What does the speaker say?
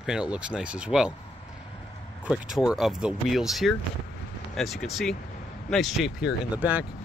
Panel looks nice as well. Quick tour of the wheels here. As you can see, nice shape here in the back.